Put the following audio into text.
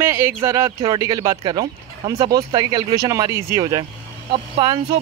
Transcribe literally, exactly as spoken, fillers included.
मैं एक ज़रा थ्योरेटिकली बात कर रहा हूँ, हम सपोज ताकि कैलकुलेशन हमारी ईजी हो जाए। अब पाँच सौ।